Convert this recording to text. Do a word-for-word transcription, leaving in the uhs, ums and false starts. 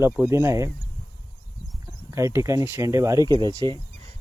पुदिना आहे. काही ठिकाणी शेंडे बारीक आहे त्याचे.